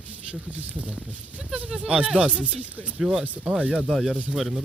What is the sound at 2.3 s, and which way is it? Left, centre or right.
Speech, right.